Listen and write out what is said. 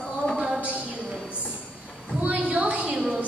All about heroes. Who are your heroes?